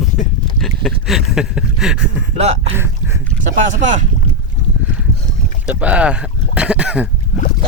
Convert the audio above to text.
Wala. Sapa, sapa. Isa pa.